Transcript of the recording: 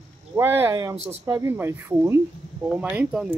Why I am subscribing my phone or my internet.